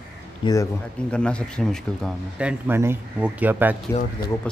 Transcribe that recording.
ये देखो, पैकिंग करना सबसे मुश्किल काम है। टेंट मैंने वो किया, पैक किया, और देखो।